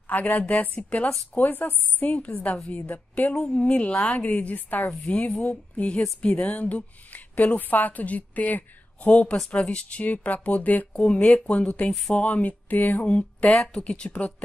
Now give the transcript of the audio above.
Agradece pelas coisas simples da vida, pelo milagre de estar vivo e respirando, pelo fato de ter roupas para vestir, para poder comer quando tem fome, ter um teto que te protege.